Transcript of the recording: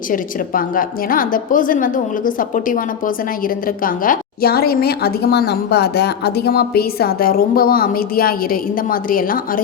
எச்சரிச்சிருப்பாங்க. ஏன்னா அந்த பர்சன் வந்து உங்களுக்கு சப்போர்ட்டிவான பர்சனாக இருந்திருக்காங்க. யாரையுமே அதிகமாக நம்பாத, அதிகமாக பேசாத, ரொம்பவும் அமைதியாக இரு, இந்த மாதிரியெல்லாம்.